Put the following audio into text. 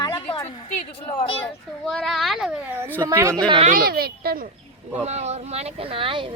ஒரு ஆளை சுத்தி வந்து நடுவுல. நாயை வெட்டணும். ஒரு மணிக்கு நாயை.